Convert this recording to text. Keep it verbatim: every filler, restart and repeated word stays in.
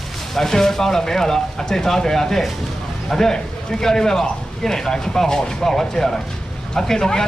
来，最后一包了没有了？啊，这走者啊，这，啊这，水饺你要无？紧来，来一包吼，一包我这来。啊，计拢遐。